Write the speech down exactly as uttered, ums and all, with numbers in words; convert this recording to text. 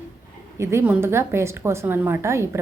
ఇది ముందుగా పేస్ట్ కోసం అనమాట. ఈ.